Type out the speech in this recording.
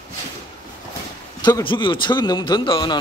턱을 죽이고 척이 너무 든다.